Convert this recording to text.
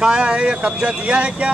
आया है या कब्जा दिया है क्या?